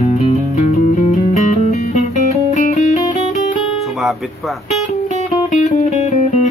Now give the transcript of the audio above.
Sumabit pa.